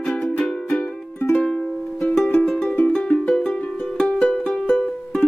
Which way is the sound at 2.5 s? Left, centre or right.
Centre.